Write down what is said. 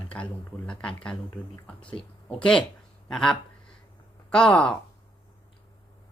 การลงทุนและการลงทุนมีความเสี่ยงโอเคนะครับ ก็